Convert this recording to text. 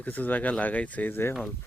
কিছু জায়গা লাগাইছে, এই যে অল্প।